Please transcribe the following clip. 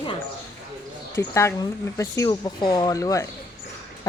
ที่ตักมันเป็นปลาซิวปลาคอหรือว่า